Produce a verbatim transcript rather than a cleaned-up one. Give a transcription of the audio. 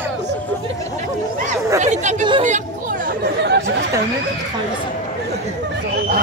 Il t'a fait mon meilleur pro là. J'ai cru que c'était un mec qui travaillait ici.